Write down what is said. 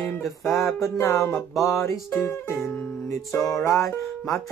To fat, but now my body's too thin. It's alright, my.